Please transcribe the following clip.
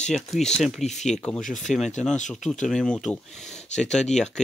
Circuit simplifié, comme je fais maintenant sur toutes mes motos. C'est-à-dire que